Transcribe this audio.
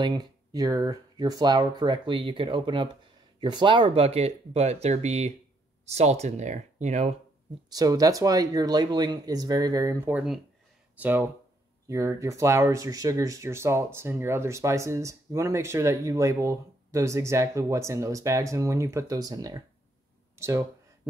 Your flour correctly. You could open up your flour bucket, but there be salt in there, you know? So that's why your labeling is very, very important. So your flours, your sugars, your salts, and your other spices, you want to make sure that you label those exactly what's in those bags and when you put those in there. So